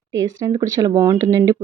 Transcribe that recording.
Taste అనేది కూడా చాలా బాగుంటుందండి.